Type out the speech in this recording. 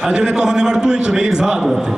Адже вони того не вартують, щоб їх згадувати.